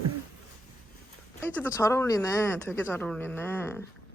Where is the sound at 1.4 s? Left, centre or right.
Centre.